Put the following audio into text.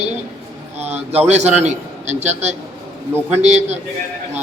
जावळे सरांनी यांच्यात लोखंडी एक.